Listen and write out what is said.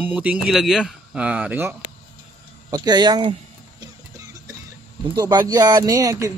Bumbung tinggi lagi ya. Ha, tengok. Okey, yang untuk bahagian ni.